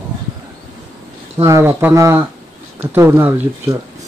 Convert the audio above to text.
Sa ba panga ka to na jip che.